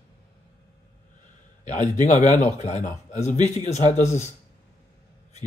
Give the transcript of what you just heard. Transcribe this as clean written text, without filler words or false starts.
Ja, die Dinger werden auch kleiner. Also wichtig ist halt, dass es 4.